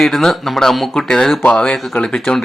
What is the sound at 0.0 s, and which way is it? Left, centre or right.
Speech, centre.